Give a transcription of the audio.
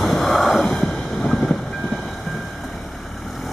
(no speech)